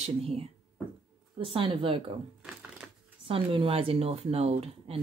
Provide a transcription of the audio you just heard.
Here. The sign of Virgo. Sun, Moon, Rising, North Node, and